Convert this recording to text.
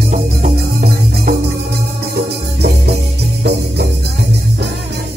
(no speech)